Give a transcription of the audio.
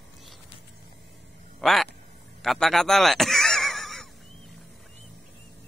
Lek, kata-kata lek.